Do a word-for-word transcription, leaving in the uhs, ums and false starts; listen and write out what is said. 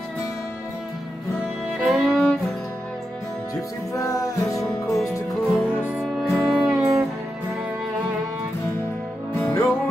Gypsy flies from coast to coast. No.